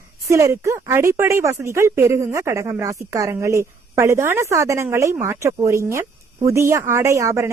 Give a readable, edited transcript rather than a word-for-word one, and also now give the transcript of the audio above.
சிலருக்கு அடிப்படை வசதிகள் பெருகுங்க. கடகம் ராசிக்காரங்களே, பழுதான சாதனங்களை மாற்ற போறீங்க. புதிய ஆடை ஆபரண.